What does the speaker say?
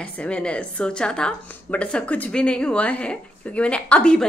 ऐसे मैंने सोचा था, बट ऐसा कुछ भी नहीं हुआ है क्योंकि मैंने अभी।